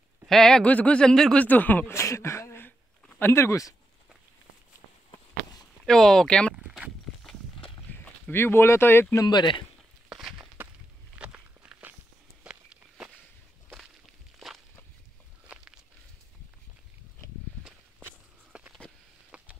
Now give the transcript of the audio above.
है घुस घुस अंदर घुस, तू अंदर घुस। ए ओ कैमरा व्यू बोले तो एक नंबर है।